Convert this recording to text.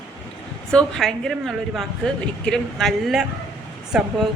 So ഭയങ്കരം എന്നുള്ളൊരു വാക്ക് ഒരിക്കലും നല്ല സംഭവം.